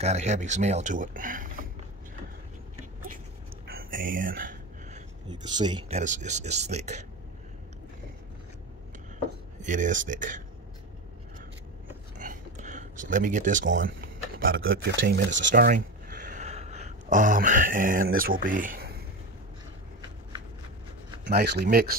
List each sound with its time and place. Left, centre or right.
0.0 s speech: right
3.6 s a sound: right
5.3 s speech: centre
9.6 s speech: right
12.2 s a sound: right
14.7 s speech: right
21.2 s speech: right